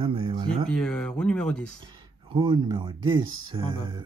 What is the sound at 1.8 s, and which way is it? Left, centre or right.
Speech, centre.